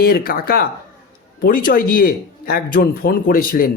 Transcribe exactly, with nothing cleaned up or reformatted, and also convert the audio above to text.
কাকা পরিচয় দিয়ে একজন ফোন করেছিলেন।